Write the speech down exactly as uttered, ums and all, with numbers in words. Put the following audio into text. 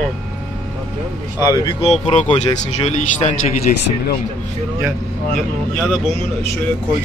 Tabii canım işte. Abi bir GoPro koyacaksın, şöyle içten çekeceksin, biliyor musun? Ya, ya, ya da bomunu şöyle koy.